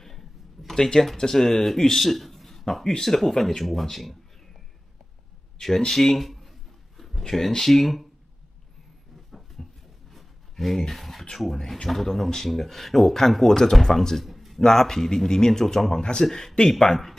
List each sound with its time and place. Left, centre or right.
0.0 s a sound: centre
0.7 s speech: centre
5.8 s speech: centre
9.6 s a sound: centre
10.5 s speech: centre
14.6 s speech: centre